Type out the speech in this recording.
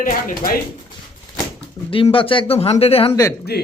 100 ভাই। ডিম বাচ্চা একদম 100-এ 100। জি।